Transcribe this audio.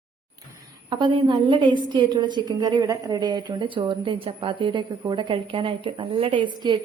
അപ്പോൾ അത് നല്ല ടേസ്റ്റി ആയിട്ടുള്ള ചിക്കൻ കറി ഇവിടെ റെഡി ആയിട്ടുണ്ട്. ചോറിന്റെയും ചപ്പാത്തിയുടെയും ഒക്കെ കൂടെ കഴിക്കാനായിട്ട് നല്ല ടേസ്റ്റി.